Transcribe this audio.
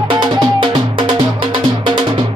(no speech)